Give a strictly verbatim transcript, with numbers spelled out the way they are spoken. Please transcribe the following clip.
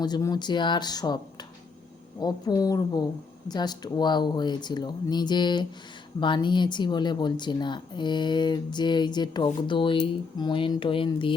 মুচমুচে আর সফট, অপূর্ব, just wow হয়েছিল। নিজে বানিয়েছি বলে বলছি না, এ যে এই যে টক দই ময়েন টয়েন দিয়ে।